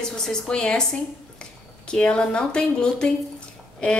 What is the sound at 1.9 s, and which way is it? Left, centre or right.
A woman's voice, centre.